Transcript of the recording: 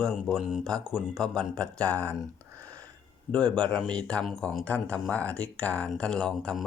บื้องบนพระคุณพระบรรพจารย์ ด้วยบารมีธรรมของท่านธรรมอธิการท่านรองธรรม